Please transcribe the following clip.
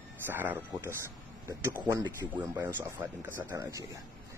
Sahara Reporters da duk wanda ke goyon bayan su a faɗin ƙasa ta Najeriya.